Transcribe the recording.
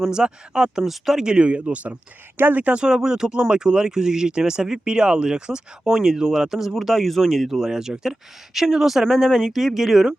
Attığınız tutar geliyor dostlarım. Geldikten sonra burada toplam bakiye olarak gözükecektir. Mesela VIP 1'i alacaksınız. 17 dolar attınız. Burada 117 dolar yazacaktır. Şimdi dostlarım, ben hemen yükleyip geliyorum.